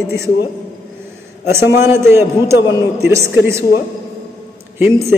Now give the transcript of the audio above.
ಅಸಮಾನತೆಯ ಭೂತವನ್ನು ತಿರಸ್ಕರಿಸುವ, ಹಿಂಸೆ.